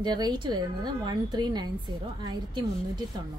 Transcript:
ഇതിന്റെ റേറ്റ് വരുന്നത് 1390, 1390.